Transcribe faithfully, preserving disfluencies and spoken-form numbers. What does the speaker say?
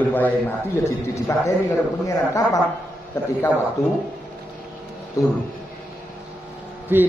Wayahe mati ya dipateni karo Pangeran. Kapan? Ketika waktu turu. Fi.